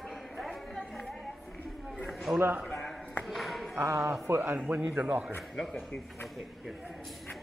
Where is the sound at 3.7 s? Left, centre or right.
Right.